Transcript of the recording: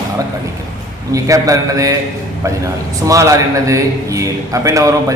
ஆரை கழிக்கணும். இங்கே கேபிட்டல் ஆர் என்னது? 14. ஸ்மால் ஆர் என்னது? 7. அப்போ என்ன வரும்?